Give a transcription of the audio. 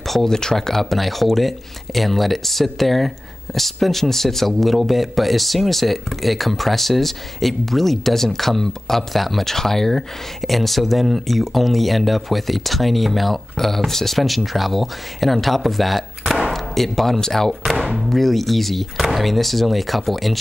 Pull the truck up and I hold it and let it sit there. The suspension sits a little bit, but as soon as it compresses, it really doesn't come up that much higher. And so then you only end up with a tiny amount of suspension travel. And on top of that, it bottoms out really easy. I mean, this is only a couple inches.